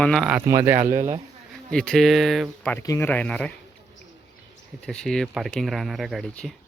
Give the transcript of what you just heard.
पण आतमध्ये आलेलो आहे. इथे पार्किंग राहणार आहे. इथे अशी पार्किंग राहणार आहे गाडीची.